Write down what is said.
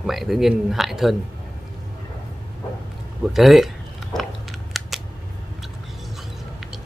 Mẹ tự nhiên hại thân. Bực thế.